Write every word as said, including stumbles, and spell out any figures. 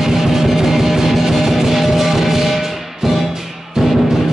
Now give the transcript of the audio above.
(no speech)